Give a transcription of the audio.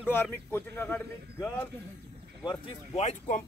Army Coaching Academy girls versus boys.